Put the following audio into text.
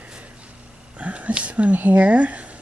This one here.